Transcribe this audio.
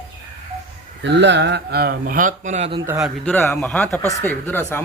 ಎಲ್ಲ ಆ ಮಹಾತ್ಮನಾದಂತಹ ವಿದುರ ಮಹಾತಪಸ್ವಿ. ವಿದುರ.